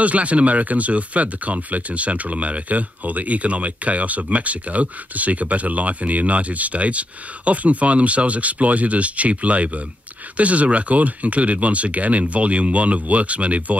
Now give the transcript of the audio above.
Those Latin Americans who have fled the conflict in Central America or the economic chaos of Mexico to seek a better life in the United States often find themselves exploited as cheap labor. This is a record included once again in Volume 1 of Works Many Voices.